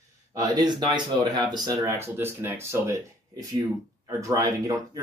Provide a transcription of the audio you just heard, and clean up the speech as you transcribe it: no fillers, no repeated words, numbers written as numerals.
It is nice, though, to have the center axle disconnect so that if you are driving, you're